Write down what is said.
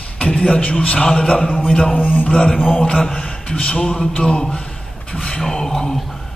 Che di giù sale dall'umida ombra remota, più sordo, più fioco.